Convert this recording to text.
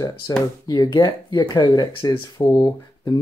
So you get your codexes for the